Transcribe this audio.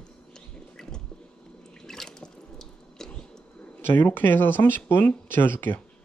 자, 이렇게 해서 30분 재워줄게요.